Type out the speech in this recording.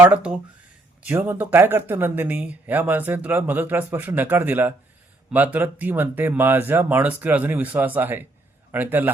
वाढतो. जीवा म्हणतो, काय करते नंदिनी, या माणसाने तुला मदत करायला स्पष्ट नकार दिला. मात्र ती म्हणते, माझ्या माणुसकीवर अजूनही विश्वास आहे आणि त्या.